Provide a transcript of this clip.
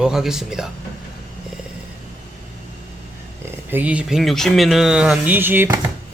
하겠습니다. 120, 160면은 한 20.